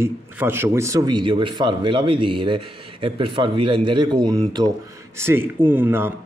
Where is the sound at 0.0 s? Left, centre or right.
Centre.